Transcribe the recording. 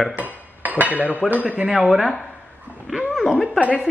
Porque el aeropuerto que tiene ahora no me parece.